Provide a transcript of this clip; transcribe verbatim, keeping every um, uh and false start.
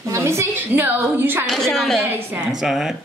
Let me see. No, you trying to put it on Daddy's side. That's all right.